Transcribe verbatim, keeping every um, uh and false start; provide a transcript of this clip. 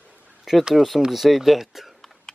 четири осемдесет и девет.